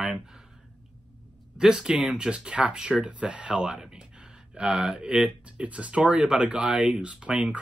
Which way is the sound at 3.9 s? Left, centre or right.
Right.